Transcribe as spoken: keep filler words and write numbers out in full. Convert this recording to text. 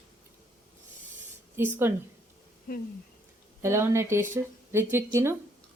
తీసుకోండి. ఎలా ఉన్నాయి టేస్ట్? రిత్విక్, తిను.